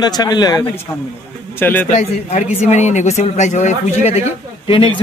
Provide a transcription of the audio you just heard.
अच्छा मिल जाएगा, डिस्काउंट मिलेगा। चलिए, प्राइस हर किसी में नहीं, नेगोशिएबल प्राइस होगा। फूजी का देखिए 10x।